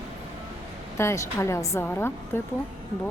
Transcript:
Теж а-ля Zara, типу, бо.